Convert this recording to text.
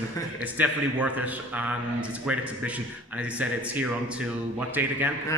It's definitely worth it, and it's a great exhibition. And as you said, it's here until what date again?